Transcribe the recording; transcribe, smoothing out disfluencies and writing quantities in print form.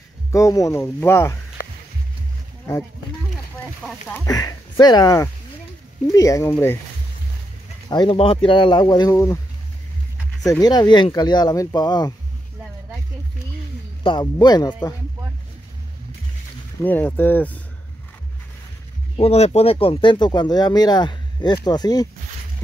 Cómo nos va. Aquí no se puede pasar. ¿Será? Miren. Bien, hombre. Ahí nos vamos a tirar al agua, dijo uno. Se mira bien calidad la milpa. La verdad que sí. Está buena, está. Miren ustedes. Uno se pone contento cuando ya mira esto así.